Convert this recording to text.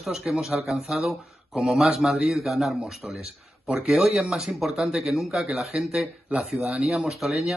Que hemos alcanzado como Más Madrid Ganar Móstoles, porque hoy es más importante que nunca que la gente, la ciudadanía mostoleña.